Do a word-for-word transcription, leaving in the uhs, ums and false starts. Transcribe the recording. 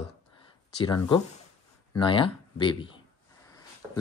चिरनको नयाँ बेबी।